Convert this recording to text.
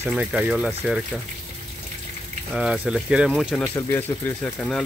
Se me cayó la cerca. Se les quiere mucho, no se olviden suscribirse al canal.